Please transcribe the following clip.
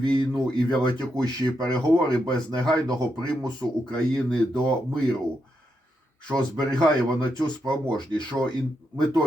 Війну і вялотекущі переговори без негайного примусу України до миру, що зберігає вона цю спроможність, що метою.